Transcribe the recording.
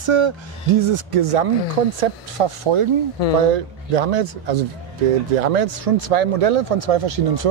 Dieses Gesamtkonzept verfolgen? Weil wir haben jetzt, also wir haben jetzt schon zwei Modelle von zwei verschiedenen Firmen.